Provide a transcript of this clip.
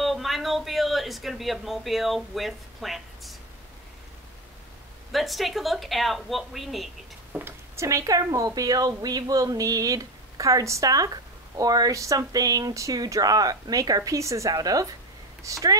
My mobile is going to be a mobile with planets. Let's take a look at what we need. To make our mobile, we will need cardstock or something to make our pieces out of, string.